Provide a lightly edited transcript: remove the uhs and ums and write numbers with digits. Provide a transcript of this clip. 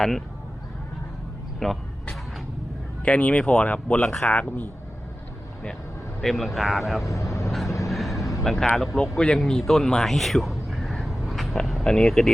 น เนาะ แค่นี้ไม่พอนะครับ บนหลังคาก็มี เนี่ย เต็มหลังคานะครับ หลังคารกๆก็ยังมีต้นไม้อยู่ อันนี้ก็